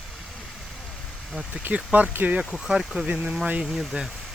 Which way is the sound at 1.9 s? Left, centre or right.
Right.